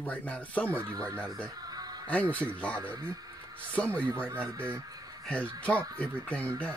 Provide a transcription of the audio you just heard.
Right now, some of you right now today, I ain't gonna say a lot of you, some of you right now today has dropped everything down.